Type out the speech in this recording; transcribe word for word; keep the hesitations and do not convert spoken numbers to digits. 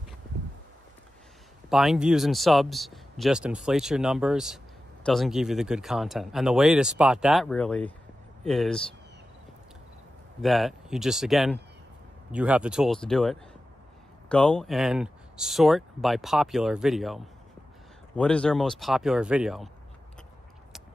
Buying views and subs just inflates your numbers, doesn't give you the good content. And the way to spot that really is that you just, again, you have the tools to do it. Go and sort by popular video. What is their most popular video?